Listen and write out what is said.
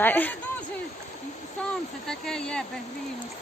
Дуже сонце таке є, без.